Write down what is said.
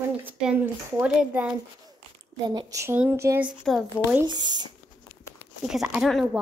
When it's been recorded, then it changes the voice, because I don't know why.